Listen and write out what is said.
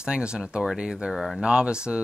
Thing as an authority. There are novices.